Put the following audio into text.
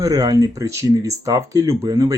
Реальні причини відставки Любени.